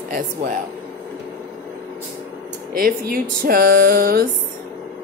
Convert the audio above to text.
as well. If you chose